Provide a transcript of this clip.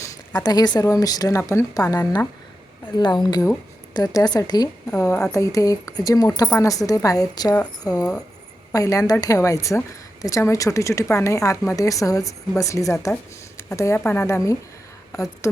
आता हे सर्व मिश्रण आपण पानांना लावून घेऊ. तर त्यासाठी आता इथे एक जे मोठं पान असतं ते बाहेरच्या पहिल्यांदा ठेवायचं, त्याच्यामुळे छोटी छोटी पाने आतमध्ये सहज बसली जातात. आता या पानाला मी